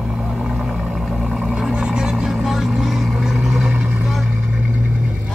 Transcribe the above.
Everybody get into your cars, please. We're gonna do an engine start.